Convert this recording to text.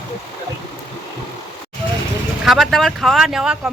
খাবার দাবার খাওয়া নেওয়া।